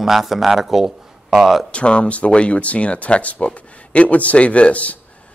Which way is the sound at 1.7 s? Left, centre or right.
Left.